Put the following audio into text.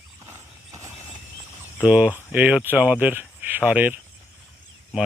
তো এই হচ্ছে আমাদের সারের।